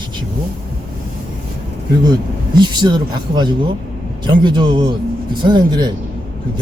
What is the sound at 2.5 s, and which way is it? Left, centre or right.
A man's voice, centre.